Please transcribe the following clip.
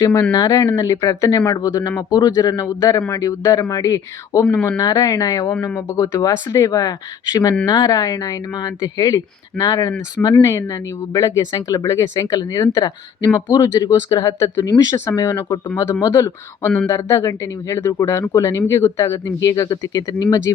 ಶ್ರೀಮನ್ನಾರಾಯಣನಲ್ಲಿ ಪ್ರಾರ್ಥನೆ ಮಾಡ್ಬೋದು. ನಮ್ಮ ಪೂರ್ವಜರನ್ನು ಉದ್ಧಾರ ಮಾಡಿ, ಉದ್ಧಾರ ಮಾಡಿ. ಓಂ ನಮೋ ನಾರಾಯಣಾಯ, ಓಂ ನಮೋ ಭಗವತೆ ವಾಸುದೇವಾಯ, ಶ್ರೀಮನ್ನಾರಾಯಣಾಯ ನಮಃ ಅಂತ ಹೇಳಿ ನಾರಾಯಣನ ಸ್ಮರಣೆಯನ್ನು ನೀವು ಬೆಳಗ್ಗೆ ಸಾಯಂಕಾಲ, ಬೆಳಗ್ಗೆ ಸಾಯಂಕಾಲ ನಿರಂತರ ನಿಮ್ಮ ಪೂರ್ವಜರಿಗೋಸ್ಕರ 10 ನಿಮಿಷ ಸಮಯವನ್ನು ಕೊಟ್ಟು ಮೊದಲು ಒಂದೊಂದು ಅರ್ಧ ಗಂಟೆ ನೀವು ಹೇಳಿದ್ರು ಕೂಡ ಅನುಕೂಲ ನಿಮಗೆ ಗೊತ್ತಾಗುತ್ತೆ, ನಿಮ್ಗೆ ಹೇಗಾಗುತ್ತೆ ಅಂತ ನಿಮ್ಮ ಜೀವನ.